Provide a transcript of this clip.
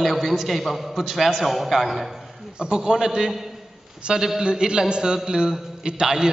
Lave venskaber på tværs af årgangene. Og på grund af det, så er det blevet et eller andet sted blevet et dejligt.